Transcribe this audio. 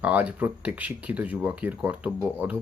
আজ প্রত্যেক শিক্ষিত যুবকের কর্তব্য।